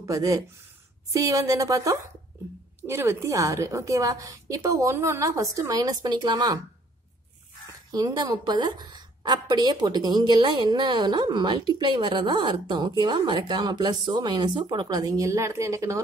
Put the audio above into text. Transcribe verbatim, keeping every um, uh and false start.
முப்பது. சி வந்து என்ன பார்த்தோம்? இருபத்தி ஆறு. ஓகேவா? இப்போ ஒன்று ஒன்றா ஃபஸ்ட்டு மைனஸ் பண்ணிக்கலாமா? இந்த முப்பதை அப்படியே போட்டுக்க. இங்கெல்லாம் என்னன்னா மல்டிப்ளை வர்றதா அர்த்தம். ஓகேவா? மறக்காம ப்ளஸ்ஸோ மைனஸோ போடக்கூடாது. இங்கே எல்லா இடத்துலையும் எனக்கு என்ன வரும்?